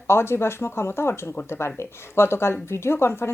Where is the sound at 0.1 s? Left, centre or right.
Left.